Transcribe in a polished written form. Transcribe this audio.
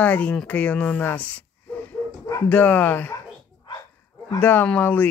Старенький он у нас. Да. Да, малыш.